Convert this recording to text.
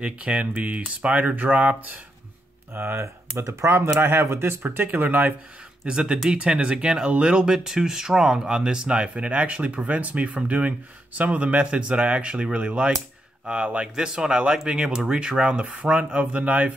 It can be spider dropped. But the problem that I have with this particular knife is that the detent is, again, a little bit too strong on this knife, and it actually prevents me from doing some of the methods that I actually really like. Like this one, I like being able to reach around the front of the knife.